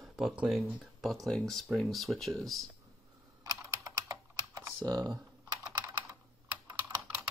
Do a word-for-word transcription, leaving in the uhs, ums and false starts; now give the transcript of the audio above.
Buckling, buckling spring switches. It's uh,